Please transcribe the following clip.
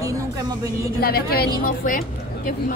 Y nunca hemos venido. La vez que venimos fue que fuimos.